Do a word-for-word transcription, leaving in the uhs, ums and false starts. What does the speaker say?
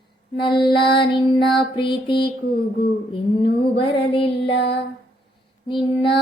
ನಲ್ಲ ನಿನ್ನ ಪ್ರೀತಿ ಕೂಗು ಇನ್ನೂ ಬರಲಿಲ್ಲ. ನಿನ್ನ.